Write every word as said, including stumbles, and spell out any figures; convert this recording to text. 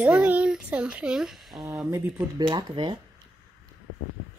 Doing something. Uh, maybe put black there.